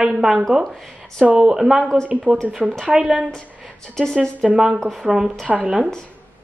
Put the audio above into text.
Mango. So mango is imported from Thailand. So this is the mango from Thailand.